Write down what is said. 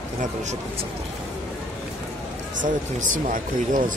To je najbolji shopping centar. Savjetujem svima koji dolaze.